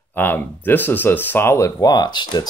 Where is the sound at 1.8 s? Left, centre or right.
Left.